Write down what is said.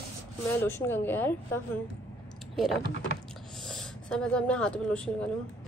मेरा लोशन कहाँ गया यार? ये रहा। सब मैं तो अपने हाथों में लोशन लगा लूँ।